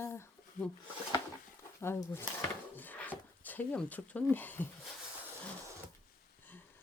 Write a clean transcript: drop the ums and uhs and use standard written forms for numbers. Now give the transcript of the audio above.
아이고, 책이 엄청 좋네.